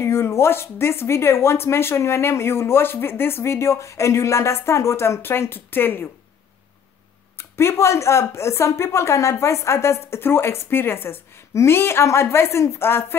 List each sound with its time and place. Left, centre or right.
0.0 s speech: left
7.3 s speech: left